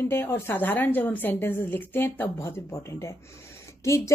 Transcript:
है और साधारण जब हम सेंटेंसेस लिखते हैं तब बहुत इंपॉर्टेंट है कि जब।